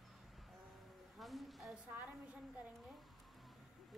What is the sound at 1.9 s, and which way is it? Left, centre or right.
Speech, right.